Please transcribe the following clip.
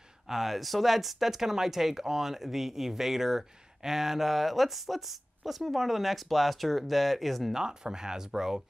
So that's kind of my take on the Evader. And let's move on to the next blaster that is not from Hasbro.